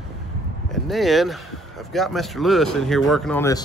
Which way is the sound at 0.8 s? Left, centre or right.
Centre.